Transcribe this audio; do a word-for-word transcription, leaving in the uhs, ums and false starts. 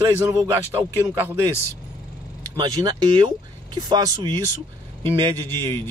Três anos eu vou gastar o que num carro desse? Imagina eu que faço isso em média de,